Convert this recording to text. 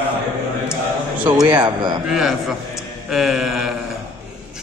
So we have